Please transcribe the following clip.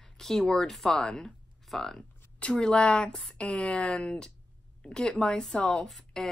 Keyword fun, fun. To relax and get myself